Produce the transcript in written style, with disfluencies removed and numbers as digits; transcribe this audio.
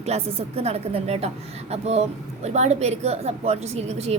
Classes ഒക്കെ നടക്കുന്നുണ്ട് കേട്ടോ. അപ്പോൾ ഒരുപാട് പേർക്ക് sub conscious healing ഒക്കെ.